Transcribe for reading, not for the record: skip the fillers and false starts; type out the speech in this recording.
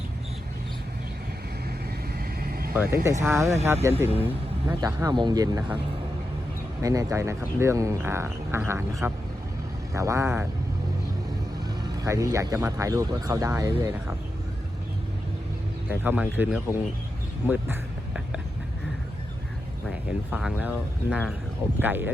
เปิดตั้งแต่เช้านะครับ ยันถึงน่าจะ5 โมงเย็นนะครับ ไม่แน่ใจนะครับเรื่องอาหารนะครับ แต่ว่า ใครที่อยากจะมาถ่ายรูปก็เข้าได้เรื่อยๆนะครับ แต่เข้ามากลางคืนก็คงมืด แหมเห็นฟางแล้วหน้าอบไก่แล้ว